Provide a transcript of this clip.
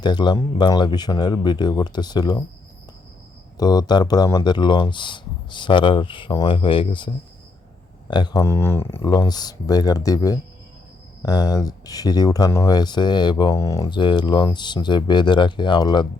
দেখলাম বাংলা ভিশনের ভিডিও করতেছিল। তো তারপর আমাদের লঞ্চ ছাড়ার সময় হয়ে গেছে। এখন লঞ্চ বেগার দিবে। সিঁড়ি উঠানো হয়েছে এবং যে লঞ্চ যে বেঁধে রাখে আওলাদ।